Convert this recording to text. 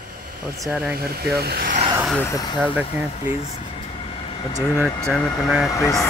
और जा रहे हैं घर पे अब। आप लोग सब ख्याल रखें प्लीज़, और जो भी मेरे चैनल पर नया है प्लीज़।